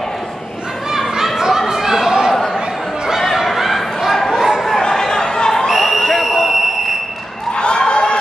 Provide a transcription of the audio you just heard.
Tempo.